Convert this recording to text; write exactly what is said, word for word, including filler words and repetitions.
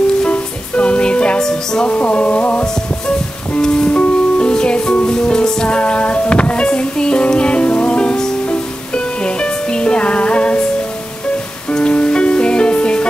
Se esconde tras sus ojos y que tu blusa toda sentimientos que respiras. Tienes que.